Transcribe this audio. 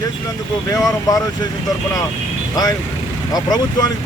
చేసినందుకు Bhimavaram bar association తరఫున ఆయన ఆ ప్రభుత్వానికి.